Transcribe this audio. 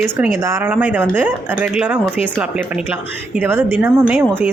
ஃபேஸ்க்கு நீங்கள் தாராளமாக இதை வந்து ரெகுலராக உங்கள் ஃபேஸில் அப்ளை பண்ணிக்கலாம். இதை வந்து தினமுமே உங்கள் ஃபேஸ்.